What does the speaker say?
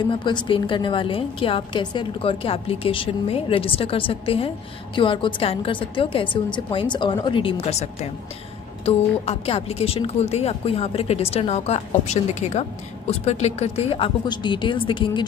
में आपको एक्सप्लेन करने वाले हैं कि आप कैसे एडुकॉर के एप्लीकेशन में रजिस्टर कर सकते हैं, QR code scan कर सकते हो, कैसे उनसे पॉइंट्स अर्न और रिडीम कर सकते हैं। तो आपके एप्लीकेशन खोलते ही आपको यहाँ पर एक रजिस्टर now का ऑप्शन दिखेगा। उस पर क्लिक करते ही आपको कुछ डिटेल्स दिखेंगी।